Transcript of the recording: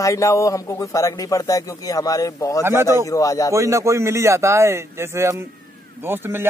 भाई ना हो हमको कोई फर्क नहीं पड़ता है, क्योंकि हमारे बहुत ज्यादा हमें तो हीरो आ जाते हैं। कोई ना कोई मिल ही जाता है, जैसे हम दोस्त मिल।